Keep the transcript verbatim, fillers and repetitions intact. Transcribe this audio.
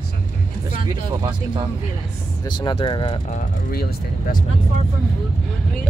There's In front beautiful of hospital. Nottingham Villas. There's another uh, uh, real estate investment. Not far from Wood- Woodbridge.